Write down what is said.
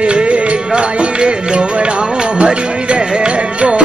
गाई रे दोवराओ हरि रे।